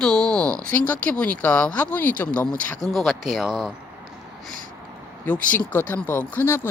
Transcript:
또 생각해보니까 화분이 좀 너무 작은 것 같아요. 욕심껏 한번 큰 화분.